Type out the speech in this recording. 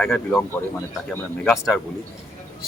জায়গায় বিলং করে, মানে তাকে আমরা মেগাস্টার বলি।